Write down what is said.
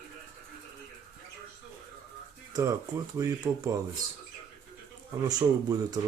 Так, от ви і попались. А ну що ви будете?